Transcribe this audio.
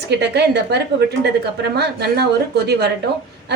கிட்டக்க இந்த பருப்பு விட்டுண்டதுக்கு அப்புறமா நல்லா ஒரு கொதி வரட்டும்.